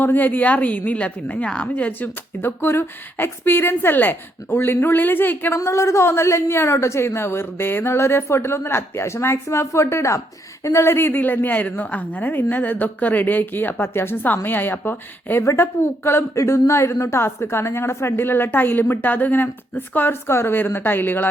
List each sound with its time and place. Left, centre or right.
0.0 s speech: left
5.5 s a woman's voice: left